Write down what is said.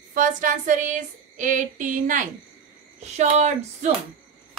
First answer is 89. Short zoom.